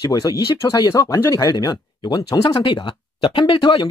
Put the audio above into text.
15에서 20초 사이에서 완전히 가열되면 요건 정상 상태이다. 자, 팬벨트와